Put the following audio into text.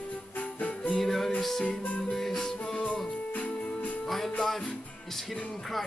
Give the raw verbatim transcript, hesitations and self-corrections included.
He that is in this world. My life is hidden in Christ.